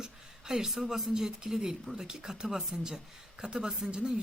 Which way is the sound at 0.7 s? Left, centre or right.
Centre.